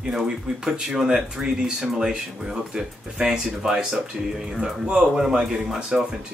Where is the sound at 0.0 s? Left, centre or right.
Centre.